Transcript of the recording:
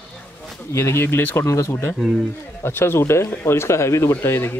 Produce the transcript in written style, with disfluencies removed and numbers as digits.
ये देखिए glace cotton का सूट है, अच्छा सूट है और इसका हैवी दुपट्टा है। ये देखिए।